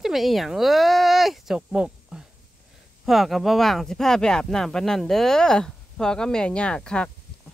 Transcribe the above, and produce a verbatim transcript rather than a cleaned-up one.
จะไม่อีหยังเอ้ยสกปรก พ่อกับบ่ว่างสิพาไปอาบน้ำปานนั่นเด้อพ่อกับแม่ยากคัก